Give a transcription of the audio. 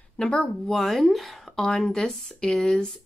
Number one on this is